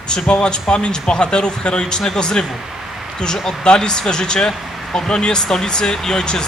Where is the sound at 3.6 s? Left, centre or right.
Centre.